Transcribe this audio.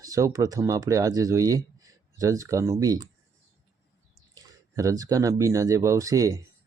સૌ પ્રથમ આપણે આજે જોઈએ રજકાનું બી. રજકાના બીના જે ભાવ છે.